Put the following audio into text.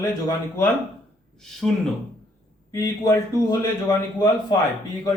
হলে যোগান equal 0, P equal 2 হলে যোগান equal 5, P equal.